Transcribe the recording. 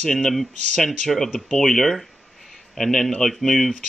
In the center of the boiler, and then I've moved